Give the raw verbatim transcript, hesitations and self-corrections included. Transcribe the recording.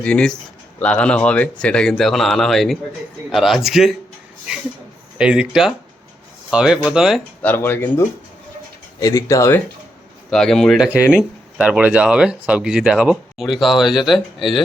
জিনিস লাগানো হবে, সেটা কিন্তু এখন আনা হয়নি। আর আজকে এই দিকটা হবে প্রথমে, তারপরে কিন্তু এই দিকটা হবে। তো আগে মুড়িটা খেয়ে নিই, তারপরে যা হবে সব কিছু দেখাবো। মুড়ি খাওয়া হয়ে যেতে এই যে।